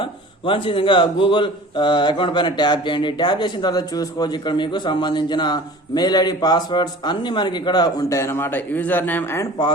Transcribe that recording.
Once ఈ విధంగా Google account పైన ట్యాప్ చేయండి. ట్యాప్ చేసిన తర్వాత చూసుకోవచ్చు, ఇక్కడ మీకు సంబంధించిన mail ID, passwords అన్ని మనకి ఇక్కడ ఉంటాయి అన్నమాట. User name and